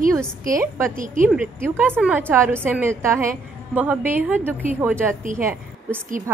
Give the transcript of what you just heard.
ही उसके पति की मृत्यु का समाचार उसे मिलता है। वह बेहद दुखी हो जाती है। उसकी।